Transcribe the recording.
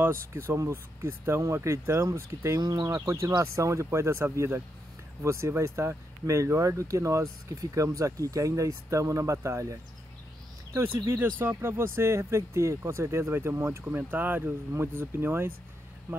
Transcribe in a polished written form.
Nós que somos cristãos acreditamos que tem uma continuação depois dessa vida. Você vai estar melhor do que nós que ficamos aqui, que ainda estamos na batalha. Então esse vídeo é só para você refletir. Com certeza vai ter um monte de comentários, muitas opiniões, mas